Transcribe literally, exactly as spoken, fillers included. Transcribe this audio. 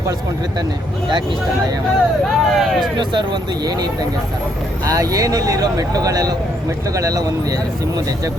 ಬಳಸ್ಕೊಂಡಿರ್ತಾನೆ, ಯಾಕೆ ಇಷ್ಟ ನಯ? ವಿಷ್ಣು ಸರ್ ಒಂದು ಏಣಿ ಇದ್ದಂಗೆ ಸರ್. ಆ ಏಣಿಲಿರೋ ಮೆಟ್ಲುಗಳೆಲ್ಲ ಮೆಟ್ಲುಗಳೆಲ್ಲ ಒಂದು ಸಿಂಹದ ಹೆಜ್ಜೆ.